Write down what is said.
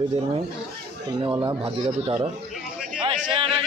थोड़ी देर में खुलने वाला है भाग्य का पिटारा।